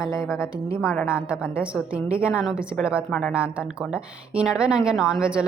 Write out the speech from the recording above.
ಆಮೇಲೆ ಇವಾಗ ತಿಂಡಿ ಮಾಡೋಣ ಅಂತ ಬಂದೆ. ಸೊ ತಿಂಡಿಗೆ ನಾನು ಬಿಸಿಬೇಳೆಭಾತ್ ಮಾಡೋಣ ಅಂತ ಅಂದ್ಕೊಂಡೆ. ಈ ನಡುವೆ ನನಗೆ ನಾನ್ ವೆಜ್ಜಲ್ಲಿ.